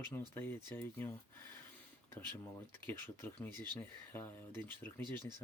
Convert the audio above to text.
Остається від нього. Там ще молодь таких, що трьохмісячних, а один чотирьохмісячний.